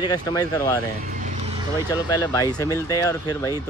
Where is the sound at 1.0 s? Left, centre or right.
Right.